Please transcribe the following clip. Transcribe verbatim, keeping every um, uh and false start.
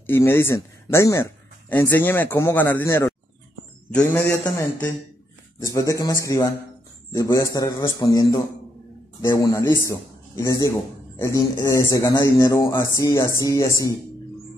Y me dicen: Daimer, enséñeme cómo ganar dinero. Yo inmediatamente, después de que me escriban, les voy a estar respondiendo de una, listo. Y les digo, el eh, se gana dinero así, así, así.